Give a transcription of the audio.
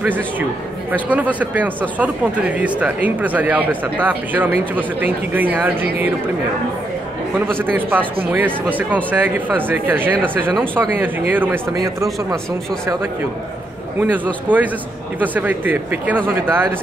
Existiu. Mas quando você pensa só do ponto de vista empresarial da startup, geralmente você tem que ganhar dinheiro primeiro. Quando você tem um espaço como esse, você consegue fazer que a agenda seja não só ganhar dinheiro, mas também a transformação social daquilo. Une as duas coisas e você vai ter pequenas novidades.